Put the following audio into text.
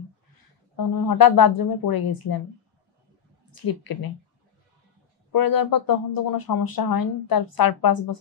তখন আমি হঠাৎ বাথরুমে পড়ে গেছিলাম স্লিপ কেটে। পড়ে যাওয়ার পর তখন তো কোনো সমস্যা হয়নি। তার 4-5 বছর।